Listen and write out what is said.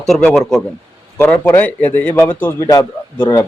আতর ব্যবহার করবেন। করার পরে এভাবে তসবিটা ধরে রাখবেন।